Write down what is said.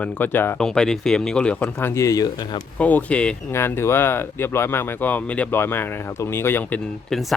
มันก็จะลงไปในเฟรมนี้ก็เหลือค่อนข้างที่จะเยอะนะครับ ก็โอเค งานถือว่าเรียบร้อยมากไหมก็ไม่เรียบร้อยมากนะครับ ตรงนี้ก็ยังเป็น